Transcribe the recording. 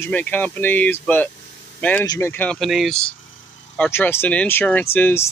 Management companies, but management companies are trusting insurances.